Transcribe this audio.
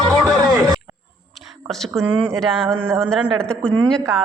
കുറച്ച് ഒന്ന് രണ്ടിടത്ത് കുഞ്ഞു.